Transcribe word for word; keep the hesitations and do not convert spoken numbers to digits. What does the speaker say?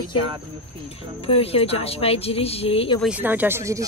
Cuidado, meu filho, pelo amor de Deus, Porque o Josh vai dirigir. Eu vou ensinar o Josh a dirigir.